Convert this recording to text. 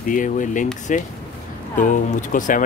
दिए हुए लिंक से, तो मुझको 7।